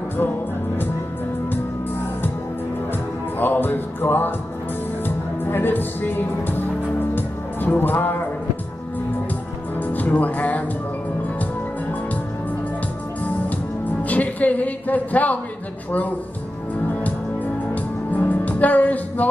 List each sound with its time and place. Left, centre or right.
2.9 s music: left
9.8 s music: left
14.0 s speech: left
17.0 s music: left